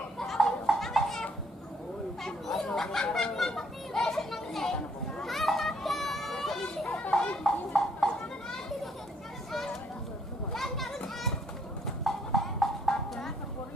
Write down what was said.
Halo guys.